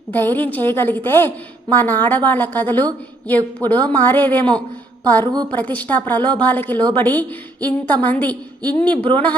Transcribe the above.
ధైర్యం చేయగలిగితే మన ఆడవాళ్ల కథలు ఎప్పుడో మారేవేమో. పరువు ప్రతిష్టా ప్రలోభాలకి లోబడి ఇంతమంది ఇన్ని భ్రూణ.